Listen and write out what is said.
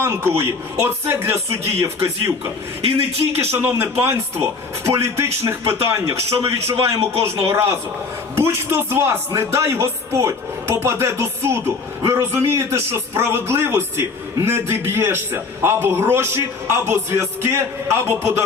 Банкової. Оце для судді є вказівка. І не тільки, шановне панство, в політичних питаннях, що ми відчуваємо кожного разу. Будь-хто з вас, не дай Господь, попаде до суду. Ви розумієте, що справедливості не доб'єшся. Або гроші, або зв'язки, або подарунки.